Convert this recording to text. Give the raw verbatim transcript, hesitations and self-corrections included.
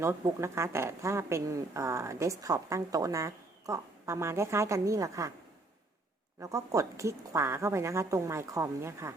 โน้ตบุ๊กนะคะ แต่ถ้าเป็นเดสก์ท็อปตั้งโต๊ะนะ ก็ประมาณคล้ายๆกันนี่แหละค่ะ แล้วก็กดคลิกขวาเข้าไปนะคะ ตรง My Com เนี่ยค่ะ